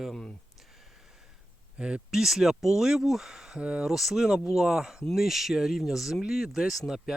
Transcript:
після поливу рослина була нижче рівня землі десь на 5.